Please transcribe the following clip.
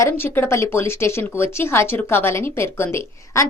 Chikkadpally police స్టేషన్కు వచ్చి హాజరు కావాలని పేర్కొంది.